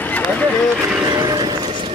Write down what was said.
Danke.